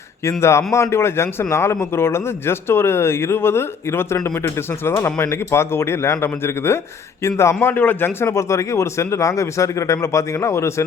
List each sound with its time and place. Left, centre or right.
0.3 s a man's voice: left